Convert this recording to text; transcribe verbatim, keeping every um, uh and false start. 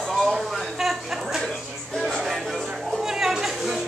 What are y'all doing?